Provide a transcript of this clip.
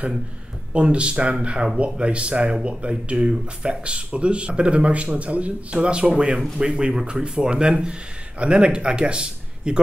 Can understand how what they say or what they do affects others. A bit of emotional intelligence. So that's what we recruit for. And then I guess you've got